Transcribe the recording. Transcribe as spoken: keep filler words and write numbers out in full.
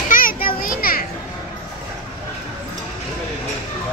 Hi, Delina.